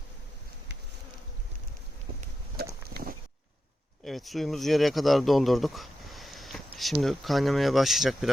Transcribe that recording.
Evet, suyumuzu yarıya kadar doldurduk. Şimdi kaynamaya başlayacak biraz.